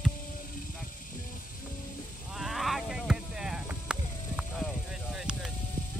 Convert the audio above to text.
Ah, I can't get there. Switch, switch, switch.